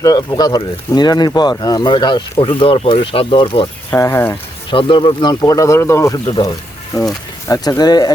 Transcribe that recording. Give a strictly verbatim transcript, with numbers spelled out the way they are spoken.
পোকা ধরবে। নিড়ানির পর? হ্যাঁ, মানে ঘাস ওষুধ দেওয়ার পর, সার দেওয়ার পর। হ্যাঁ হ্যাঁ। সার দেওয়ার পর যখন পোকাটা ধরবে তখন ওষুধ দিতে হবে। ও আচ্ছা, তাহলে।